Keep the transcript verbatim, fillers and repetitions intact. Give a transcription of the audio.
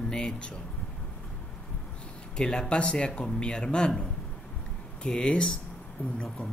Hecho. Que la paz sea con mi hermano, que es uno con